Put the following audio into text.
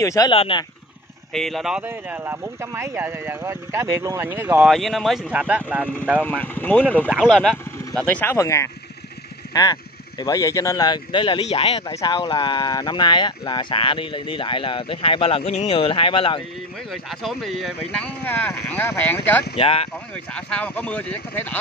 Vừa xới lên nè thì là đo tới là 4 chấm mấy và có những cá biệt luôn là những cái gò với nó mới sinh sạch đó là mà muối nó được đảo lên đó là tới 6 phần ngàn ha. Thì bởi vậy cho nên là đấy là lý giải tại sao là năm nay á, là xạ đi lại là tới 2-3 lần, có những người là 2-3 lần. Thì mấy người xạ sớm thì bị nắng hạn phèn nó chết. Dạ. Còn mấy người xạ sau mà có mưa thì có thể đỡ.